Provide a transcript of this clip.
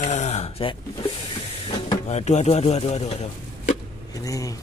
Saya. Aduh, aduh, aduh, aduh, aduh, aduh. Ini.